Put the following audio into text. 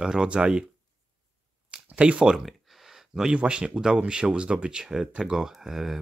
Rodzaj tej formy. No i właśnie udało mi się zdobyć tego.